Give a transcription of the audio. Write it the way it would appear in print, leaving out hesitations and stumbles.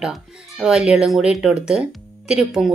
കേട്ടോ. അപ്പോൾ വലിയുള്ളിയും കൂടി ഇട്ട് കൊടുത്ത് ഇത്തിരി ഉപ്പും.